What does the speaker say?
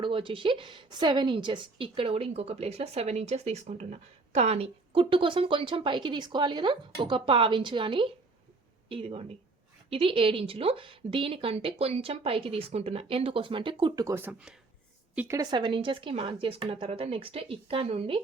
పొడుగు వచ్చేసి 7 ఇంచెస్. ఇక్కడ కూడా ఇంకొక ప్లేస్లో 7 ఇంచెస్ తీసుకుంటున్నా. కానీ కుట్టు కోసం కొంచెం పైకి తీసుకోవాలి కదా, ఒక పావించు కానీ. ఇదిగోండి, ఇది 7 ఇంచులు, దీనికంటే కొంచెం పైకి తీసుకుంటున్నా. ఎందుకోసం అంటే కుట్టు కోసం. ఇక్కడ 7 ఇంచెస్కి మార్క్ చేసుకున్న తర్వాత నెక్స్ట్ ఇక్కడ నుండి